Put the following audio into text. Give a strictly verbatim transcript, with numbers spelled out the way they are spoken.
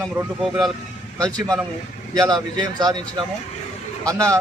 రెండు ప్రోగ్రాలు కలిసి మనము ఇలా విజయం సాధించినాము అన్న.